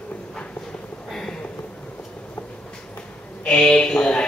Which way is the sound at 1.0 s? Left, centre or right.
Centre.